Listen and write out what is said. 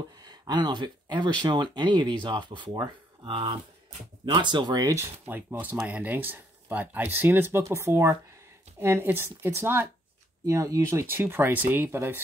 I don't know if I've ever shown any of these off before. Not Silver Age, like most of my endings, but I've seen this book before, and it's not, you know, usually too pricey, but I've